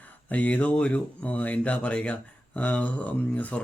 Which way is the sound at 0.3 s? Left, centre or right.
Left.